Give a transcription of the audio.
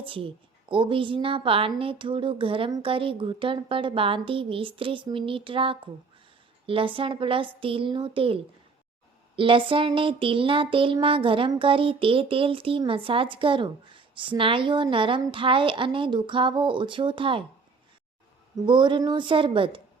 છે. કોબીજના પાનને થોડું ગરમ કરી ઘૂંટણ પર બાંધી 20-30 મિનિટ રાખો. લસણ પ્લસ તિલનું તેલ. લસણને તિલના તેલમાં ગરમ કરી તે તેલથી મસાજ કરો. સ્નાયુઓ નરમ થાય અને દુખાવો ઓછો થાય. બોરનું શરબત.